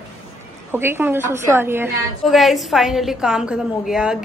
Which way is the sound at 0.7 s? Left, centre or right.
Centre.